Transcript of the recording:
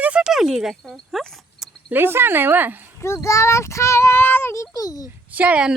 तुझ्यासाठी आली काय? हं? लई छान आहे वा. तू गावात खायला लागली ती. शेळ्यांना.